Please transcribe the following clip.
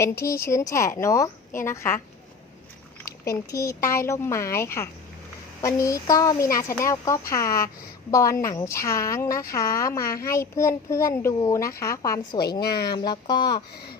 เป็นที่ชื้นแฉะเนาะเนี่ยนะคะ เป็นที่ใต้ร่มไม้ค่ะ วันนี้ก็มีนาชาแนลก็พาบอนหนังช้างนะคะ มาให้เพื่อนๆดูนะคะ ความสวยงามแล้วก็